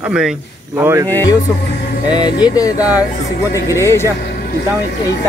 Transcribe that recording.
Amém. Glória a Deus. Wilson, líder da segunda igreja. Então ele está